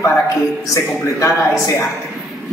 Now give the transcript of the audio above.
Para que se completara ese arte.